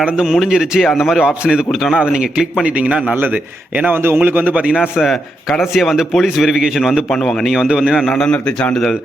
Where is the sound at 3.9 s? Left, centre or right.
Right.